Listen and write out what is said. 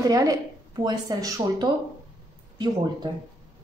Materiale può essere sciolto più volte.